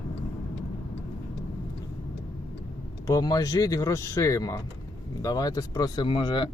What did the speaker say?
Поможіть грошима. Давайте спросимо, може.